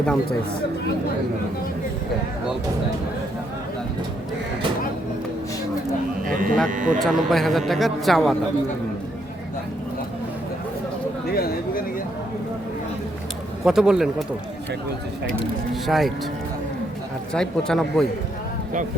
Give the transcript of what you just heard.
দাম চাইছে। 1,95,000 টাকা চাওয়া দাম। কত বললেন? কত? 60। আর চাই 95।